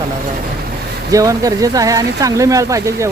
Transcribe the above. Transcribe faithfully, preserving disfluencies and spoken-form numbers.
चला बरं. जेवण गरजेचं आहे आणि चांगलं मिळायला पाहिजे जेवण.